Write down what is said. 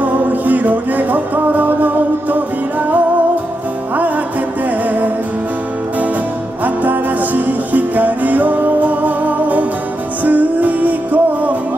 広げ心の扉を開けて、新しい光を吸い込ん。